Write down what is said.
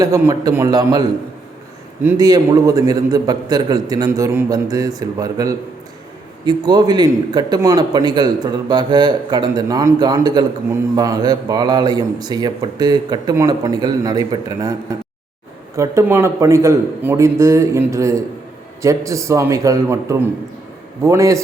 தமிழகம் மட்டுமல்லாமல் இந்திய முழுவதும் இருந்து பக்தர்கள் தினந்தோறும் வந்து செல்வார்கள். இக்கோவிலின் கட்டுமான பணிகள் தொடர்பாக கடந்த 4 ஆண்டுகளுக்கு முன்பாக பாலாலயம் செய்யப்பட்டு கட்டுமான பணிகள் நடைபெற்றன. கட்டுமான பணிகள் முடிந்து இன்று ஜட்ஜ் சுவாமிகள் மற்றும்.